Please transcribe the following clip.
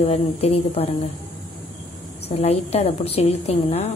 தெரியுது பாருங்கள். ஸோ லைட்டாக அதை பிடிச்சி இழுத்தீங்கன்னா.